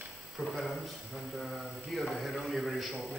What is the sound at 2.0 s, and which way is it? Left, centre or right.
Speech, centre.